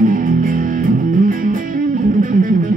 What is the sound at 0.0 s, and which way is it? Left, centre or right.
Music, right.